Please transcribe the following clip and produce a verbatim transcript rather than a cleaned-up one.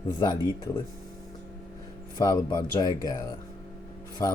Za litr. Farba Jagger.